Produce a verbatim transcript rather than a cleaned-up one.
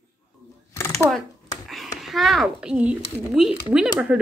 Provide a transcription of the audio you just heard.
But how? We, we never heard.